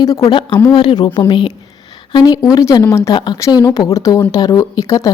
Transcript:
ఇది కూడా అమ్మవారి రూపమే అని ఊరి జనమంతా అక్షయ్ను పొగుడుతూ ఉంటారు. ఇక.